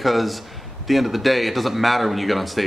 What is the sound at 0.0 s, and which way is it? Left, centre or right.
A man's voice, centre.